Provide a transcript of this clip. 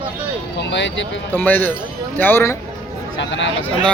95 చెప్పి. 95. ఎవరు? సంతనాలు.